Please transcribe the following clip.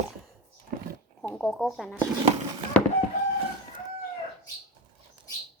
ผงโกโก้กันนะคะ